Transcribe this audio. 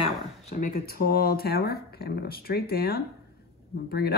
Should I make a tall tower? Okay, I'm gonna go straight down. I'm gonna bring it up.